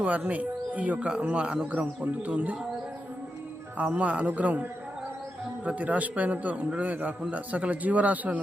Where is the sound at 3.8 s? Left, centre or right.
Right.